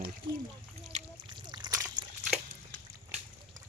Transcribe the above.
কি?